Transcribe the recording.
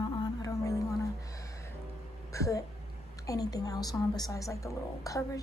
On. I don't really want to put anything else on besides like the little coverage.